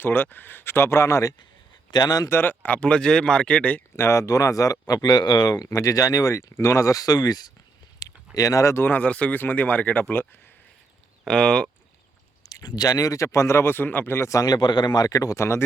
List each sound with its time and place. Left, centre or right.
0.0 s speech: left
1.9 s speech: left
2.3 s speech: left
3.9 s speech: left
5.7 s speech: left
8.0 s a sound: left
8.4 s speech: left
8.7 s speech: left
9.0 s speech: centre
11.3 s speech: centre
12.5 s speech: left
14.3 s speech: left
15.4 s speech: left